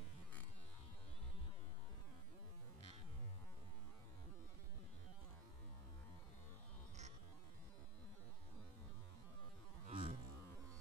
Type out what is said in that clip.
(no speech)